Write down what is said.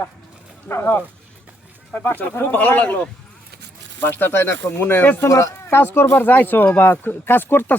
খুব ভালো লাগলো বাসটাটাই না খুব মনে কাজ করবার যাইছো বা কাজ করতেছো।